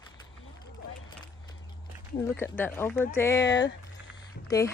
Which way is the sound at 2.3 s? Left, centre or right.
Centre.